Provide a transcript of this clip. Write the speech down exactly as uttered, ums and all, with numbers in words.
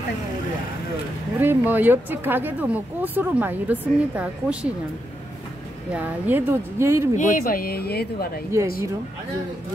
우리 뭐 옆집 가게도 뭐 꽃으로 막 이렇습니다. 꽃이 그냥. 야, 얘도 얘 이름이 뭐지? 얘 봐, 얘, 얘도 봐라. 얘 이름? 얘.